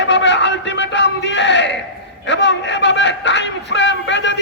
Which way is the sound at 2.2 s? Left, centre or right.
Left.